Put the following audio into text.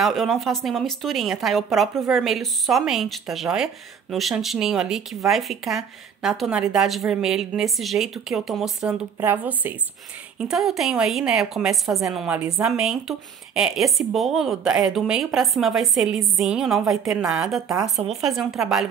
Eu não faço nenhuma misturinha, tá? É o próprio vermelho somente, tá joia? No chantininho ali, que vai ficar na tonalidade vermelho, nesse jeito que eu tô mostrando pra vocês. Então, eu tenho aí, né, eu começo fazendo um alisamento. Esse bolo, do meio pra cima vai ser lisinho, não vai ter nada, tá? Só vou fazer um trabalho.